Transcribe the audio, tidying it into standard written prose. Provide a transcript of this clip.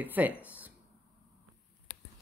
It fits.